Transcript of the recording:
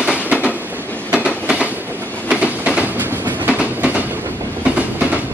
(no speech)